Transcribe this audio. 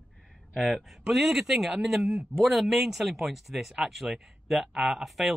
But the other good thing, I mean, one of the main selling points to this, actually, that I failed